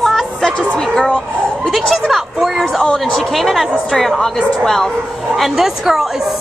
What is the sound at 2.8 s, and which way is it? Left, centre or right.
Speech, centre.